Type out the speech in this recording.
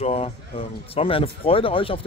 Es war mir eine Freude, euch auf